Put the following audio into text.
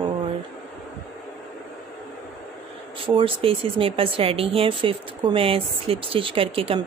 4 spaces मेरे पास ready हैं। Fifth को मैं स्लिप स्टिच करके।